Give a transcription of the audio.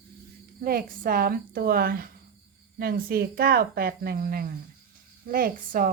เลขสามตัว 149811 เลขสอง